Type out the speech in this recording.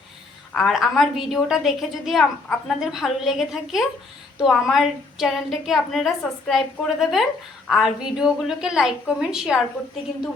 আর আমার ভিডিওটা দেখে যদি আপনাদের ভালো লেগে থাকে তো আমার চ্যানেলটাকে আপনারা সাবস্ক্রাইব করে দেবেন, আর ভিডিওগুলোকে like, comment, share করতে কিন্তু।